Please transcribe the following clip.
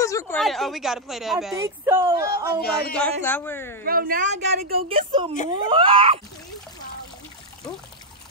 Was recording. Oh, we gotta play that back. I think so. Oh my Look at our flowers. Bro, now I gotta go get some more. Ooh.